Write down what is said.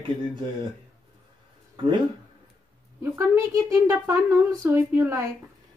It in the grill? You can make it in the pan also if you like.